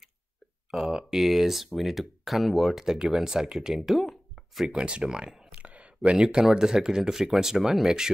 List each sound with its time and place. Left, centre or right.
0.7 s speech: centre
4.6 s speech: centre
5.6 s a sound: right
6.5 s speech: centre